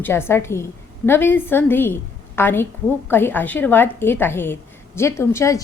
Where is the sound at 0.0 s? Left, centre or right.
Centre.